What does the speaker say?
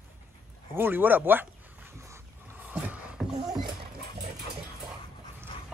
Ghoulie, what up, boy?